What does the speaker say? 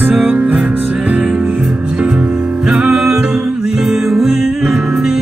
So unchanging, not only winning.